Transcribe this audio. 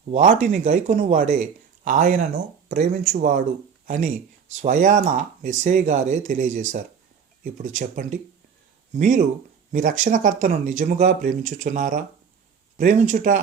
వాటిని గైకొనువాడే ఆయనను ప్రేమించువాడు అని స్వయాన మెస్సయ్య గారే తెలియజేశారు. ఇప్పుడు చెప్పండి, మీరు మీ రక్షణకర్తను నిజముగా ప్రేమించుచున్నారా? ప్రేమించుట.